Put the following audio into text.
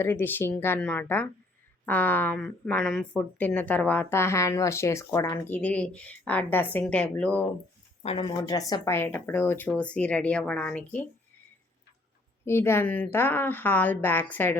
ఇది షింక్ అన్నమాట. మనం ఫుడ్ తిన్న తర్వాత హ్యాండ్ వాష్ చేసుకోవడానికి. ఇది డ్రెస్సింగ్ టేబుల్, మనము డ్రెస్అప్ అయ్యేటప్పుడు చూసి రెడీ అవ్వడానికి. ఇదంతా hall back side.